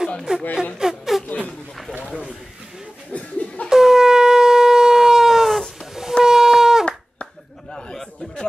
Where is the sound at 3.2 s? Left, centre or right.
Left.